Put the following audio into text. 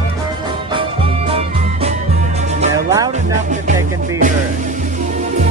And they're loud enough that they can be heard.